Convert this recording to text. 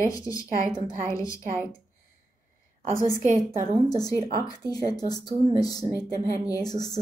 Gerechtigkeit und Heiligkeit. Also es geht darum, dass wir aktiv etwas tun müssen mit dem Herrn Jesus.